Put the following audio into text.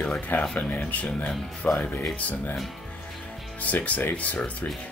Like half an inch and then 5/8 and then 6/8 or 3.